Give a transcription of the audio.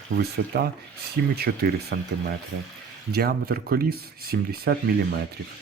Висота 7,4 см. Діаметр коліс 70 мм.